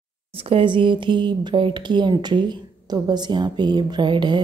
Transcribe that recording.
Guys ये थी bride की एंट्री। तो बस यहाँ पे ये ब्राइड है।